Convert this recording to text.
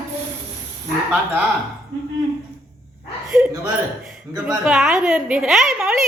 இது பாட்டா? இங்க பாரு, இங்க பாரு. பாரு. ஏய் மௌலி.